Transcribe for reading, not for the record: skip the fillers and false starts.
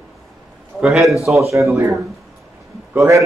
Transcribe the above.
Go ahead and install a chandelier. Go ahead.